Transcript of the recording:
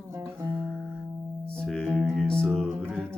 Sevgi sabreder.